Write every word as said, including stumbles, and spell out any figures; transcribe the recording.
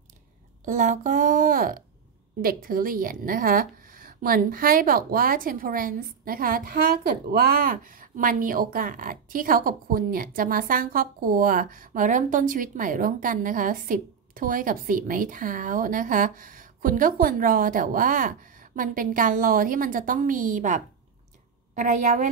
แล้วก็ เด็กถือเหรียญนะคะ เหมือนไพ่บอกว่า temperance นะคะ ถ้าเกิดว่ามันมีโอกาสที่เขากับคุณเนี่ยจะมาสร้างครอบครัว มาเริ่มต้นชีวิตใหม่ร่วมกันนะคะสิบถ้วยกับสี่ไม้เท้านะคะ คุณก็ควรรอแต่ว่ามันเป็นการรอที่มันจะต้องมีแบบ ระยะเว